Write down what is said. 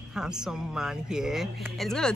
Handsome man here, and he's going to